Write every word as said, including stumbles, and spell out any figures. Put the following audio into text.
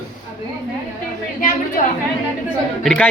ഞാൻ പിടിച്ചോളാം. എടി.